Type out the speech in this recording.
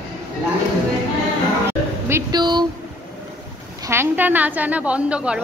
বিট্টু, ঠ্যাংটা নাচানা বন্ধ কর।